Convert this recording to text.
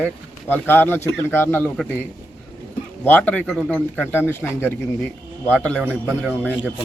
వాళ్ళ కారణాలు చెప్పిన కారణాలు ఒకటి, వాటర్ ఇక్కడ ఉన్న కంటామినేషన్ అయిన జరిగింది, వాటర్లో ఏమైనా ఇబ్బందులు ఏమైనా ఉన్నాయని చెప్పి.